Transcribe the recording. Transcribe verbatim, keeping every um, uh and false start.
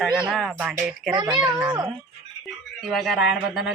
ಆಗನ ಬಾಂಡೆ ಇಟ್ಕೆರೆ ಬಂದ್ರಿ ನಾನು. ಇವಾಗ ರಾಯಣ ಬಂದನ.